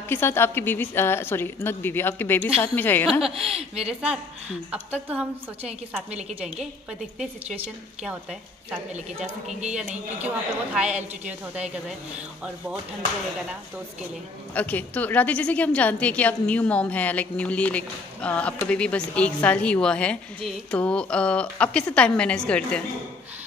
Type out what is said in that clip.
आपके साथ आपकी बीवी, सॉरी not बीवी, आपके बेबी साथ में जाएगा ना? मेरे साथ अब तक तो हम सोचे हैं कि साथ में लेके जाएंगे, पर देखते हैं सिचुएशन क्या होता है, साथ में लेके जा सकेंगे या नहीं, क्योंकि वहाँ पे बहुत हाई एल्टीट्यूड होता है कहते हैं और बहुत ठंड रहेगा ना, तो उसके लिए। ओके, तो राधे, जैसे कि हम जानते हैं कि आप न्यू मॉम हैं, like newly, like आपका बेबी बस एक साल ही हुआ है। जी। तो आप कैसे टाइम मैनेज करते हैं?